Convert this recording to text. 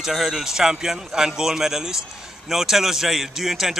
Hurdles champion and gold medalist. Now tell us, Jaheel, do you intend to